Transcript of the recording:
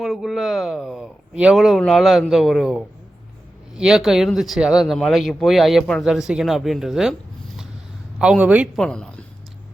அவங்களுக்குள்ள எவ்வளவு நாளாக இந்த ஒரு ஏக்கம் இருந்துச்சு, அதான் இந்த மலைக்கு போய் ஐயப்பனை தரிசிக்கணும் அப்படின்றது. அவங்க வெயிட் பண்ணணும்.